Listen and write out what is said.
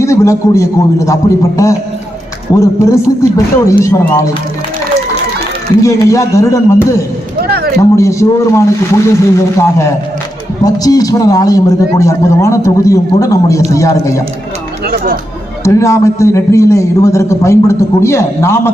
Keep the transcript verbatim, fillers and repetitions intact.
மீது விழக்கூடிய கோவில் அது. அப்படிப்பட்ட ஒரு பிரசித்தி பெற்ற ஒரு ஈஸ்வரர் ஆலயம். இங்கே ஐயா கருடன் வந்து நம்முடைய சிவபெருமானுக்கு பூஜை செய்வதற்காக பச்சீஸ்வரர் ஆலயம் இருக்கக்கூடிய அற்புதமான தொகுதியும் கூட நம்முடைய செய்யாருங்க ஐயா. திருநாமத்தை நெற்றியிலே இடுவதற்கு பயன்படுத்தக்கூடிய நாம.